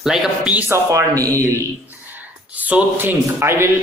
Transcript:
Like a piece of our nail. So think, I will.